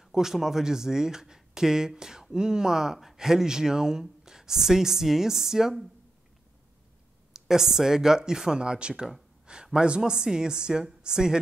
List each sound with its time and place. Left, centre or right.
0.0 s speech: centre
7.3 s speech: centre